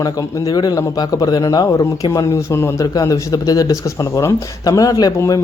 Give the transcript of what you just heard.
வணக்கம். இந்த வீடியோவில் நம்ம பார்க்க போகிறது என்னென்னா, ஒரு முக்கியமான நியூஸ் ஒன்று வந்திருக்கு. அந்த விஷயத்தை பற்றி டிஸ்கஸ் பண்ண போகிறோம். தமிழ்நாட்டில் எப்பவுமே